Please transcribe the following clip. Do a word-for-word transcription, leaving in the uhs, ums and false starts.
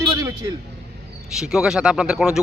প্রতিবাদী মিছিল। শিক্ষকের সাথে আপনাদের কোনো।